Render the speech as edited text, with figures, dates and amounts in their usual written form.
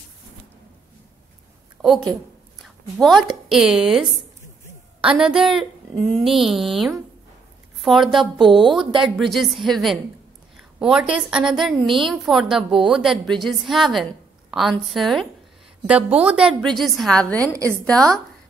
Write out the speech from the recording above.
Okay, what is another name for the bow that bridges heaven? What is another name for the bow that bridges heaven? Answer, the bow that bridges heaven is the